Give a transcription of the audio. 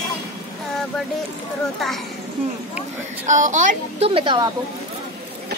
Birthday रोता है। और तुम बताओ आपको।